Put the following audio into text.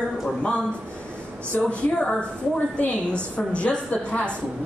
Or month. So here are 4 things from just the past